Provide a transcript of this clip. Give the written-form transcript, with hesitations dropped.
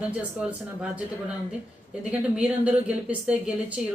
చేసుకోవాల్సిన బాధ్యత కూడా ఉంది. ఎందుకంటే మీరందరూ గెలిపిస్తే గెలిచి.